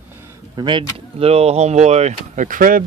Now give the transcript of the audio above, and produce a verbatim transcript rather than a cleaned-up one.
We made little homeboy a crib.